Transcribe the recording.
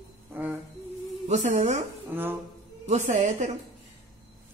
É. Você não é não? Não. Você é hétero?